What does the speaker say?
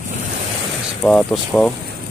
Sapatos pa oh.